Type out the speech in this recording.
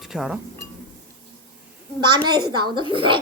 어떻게 알아? 만화에서 나오던.